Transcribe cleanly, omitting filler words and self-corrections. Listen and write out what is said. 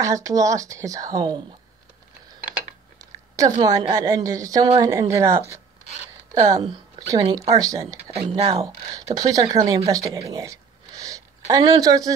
Has lost his home. Someone ended up committing arson, and now the police are currently investigating it. Unknown sources.